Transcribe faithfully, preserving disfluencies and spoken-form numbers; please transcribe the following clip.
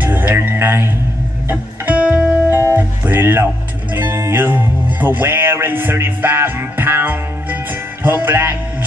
To their name. But he locked me up, wearing thirty-five pounds of black.